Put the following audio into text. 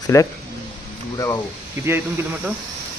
Select. दूर आहे भाऊ. किती आहे इथून किलोमीटर?